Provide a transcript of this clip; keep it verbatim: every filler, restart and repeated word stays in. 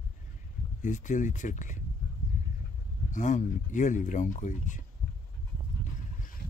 Jeste li crkli? A, je li Vranković?